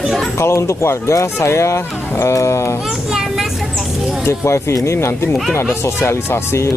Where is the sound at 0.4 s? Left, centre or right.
Left.